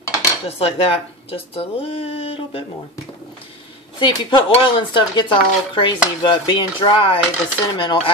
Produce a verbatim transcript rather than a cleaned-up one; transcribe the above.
Just like that. Just a little bit more. See, if you put oil and stuff, it gets all crazy, but being dry, the cinnamon will